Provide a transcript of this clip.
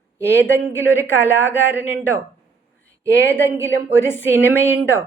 ഏതെങ്കിലും ഒരു കലാകാരനുണ്ടോ? ഏതെങ്കിലും ഒരു സിനിമയുണ്ടോ?